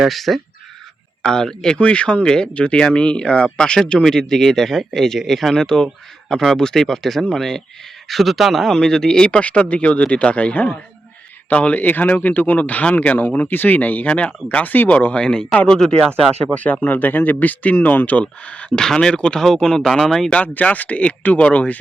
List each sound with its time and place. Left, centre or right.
0.0 s speech: centre
1.2 s speech: centre
8.0 s speech: centre
8.7 s speech: centre; by 15.0 s left
15.2 s speech: centre
16.4 s speech: left
18.8 s speech: centre
20.3 s speech: left